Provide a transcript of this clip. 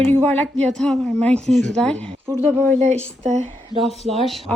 Böyle yuvarlak bir yatağı var Mert'in güzel. Burada böyle işte raflar.